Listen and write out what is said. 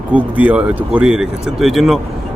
Cook দিয়ে হয়তো করিয়ে রেখেছেন। তো এই জন্য